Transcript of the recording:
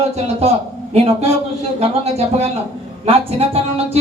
ఆలోచనలతో నేను ఒకే ఒక విషయం గర్వంగా చెప్పగలను. నా చిన్నతనం నుంచి.